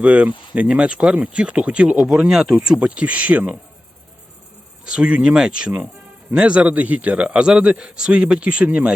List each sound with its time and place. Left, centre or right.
0.0 s a man's voice: centre
2.0 s a man's voice: centre; by 3.6 s right
4.9 s a man's voice: centre